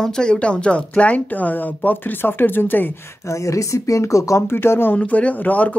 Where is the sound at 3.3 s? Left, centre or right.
Left.